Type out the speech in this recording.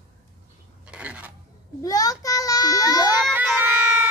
Blue color. Blue color.